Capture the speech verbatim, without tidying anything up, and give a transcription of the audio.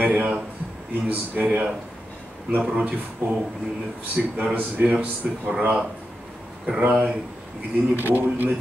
Горят и не сгорят напротив огненных, всегда разверстых врат, в край, где не больно.